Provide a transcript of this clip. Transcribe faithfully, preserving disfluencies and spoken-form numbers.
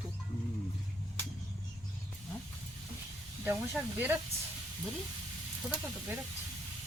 হুম। Demo শাক বেরোচ্ছে, ছোট ছোট বেরোচ্ছে।